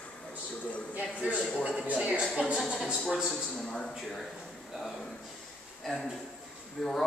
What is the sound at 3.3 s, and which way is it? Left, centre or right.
Speech, centre.